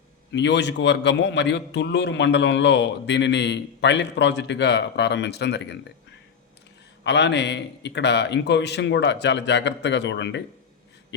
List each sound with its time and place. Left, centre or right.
0.3 s a man's voice: left
7.0 s a man's voice: left